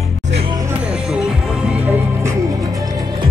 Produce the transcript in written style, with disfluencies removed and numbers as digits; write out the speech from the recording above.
International 2018.